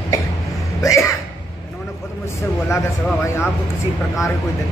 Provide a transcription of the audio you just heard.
इन्होंने खुद मुझसे बोला कि सेवा भाई आपको किसी प्रकार की कोई दिक्कत।